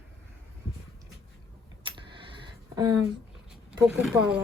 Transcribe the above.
Покупала.